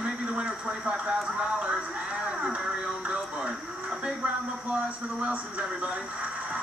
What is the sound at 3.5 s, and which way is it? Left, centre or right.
Speech, centre.